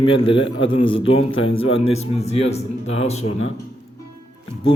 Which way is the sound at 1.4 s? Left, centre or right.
Left.